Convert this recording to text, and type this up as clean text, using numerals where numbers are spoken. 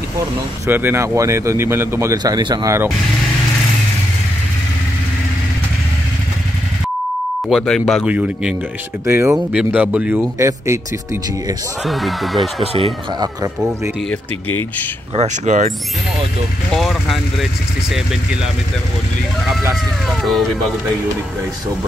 4, no? Swerte na nakuha na ito. Hindi man lang tumagal sa akin isang araw. Kuha tayong bago unit ngayon, guys. Ito yung BMW F850 GS. Solid to, guys, kasi naka-Akrapovic, TFT gauge, crash guard. Yung Odo, 467 km only. Naka-plastic pa. So may bago tayong unit, guys. Sobrang